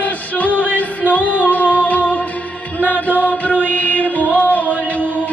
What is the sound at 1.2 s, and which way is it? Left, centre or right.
Music, right.